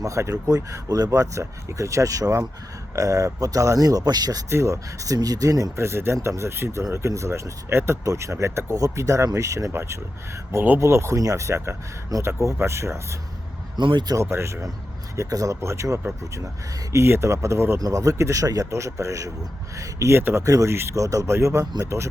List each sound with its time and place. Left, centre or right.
0.0 s speech: right
4.4 s speech: right
5.8 s speech: right
10.8 s speech: right
13.8 s speech: right
14.2 s speech: right
15.1 s speech: right
15.6 s speech: right
17.7 s speech: right
18.7 s speech: right
20.1 s speech: right
20.4 s speech: right
21.6 s speech: right